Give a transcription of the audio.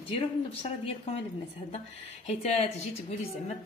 ديروه للبشره ديالكم البنات هذا، حيت تجي تقولي زعما.